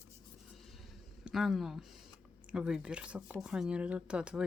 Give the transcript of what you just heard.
А ну, вибір закохані, результат.